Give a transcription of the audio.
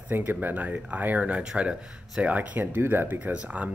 Think and I iron, I try to say, I can't do that because I'm